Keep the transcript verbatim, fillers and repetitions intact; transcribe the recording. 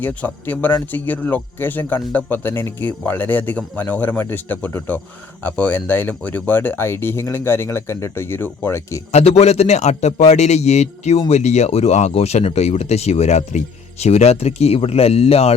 സത്യം പറയുകയാണെന്ന് വെച്ചാൽ ഈ ഒരു ലൊക്കേഷൻ കണ്ടപ്പോൾ തന്നെ എനിക്ക് വളരെയധികം മനോഹരമായിട്ട് ഇഷ്ടപ്പെട്ടു കേട്ടോ. അപ്പോൾ എന്തായാലും ഒരുപാട് ഐതിഹ്യങ്ങളും കാര്യങ്ങളൊക്കെ ഉണ്ട് കേട്ടോ ഈ ഒരു പുഴയ്ക്ക്. അതുപോലെ തന്നെ അട്ടപ്പാടിയിലെ ഏറ്റവും വലിയ ഒരു ആഘോഷമാണ് കേട്ടോ ഇവിടുത്തെ ശിവരാത്രി. ശിവരാത്രിക്ക് ഇവിടെയുള്ള എല്ലാ.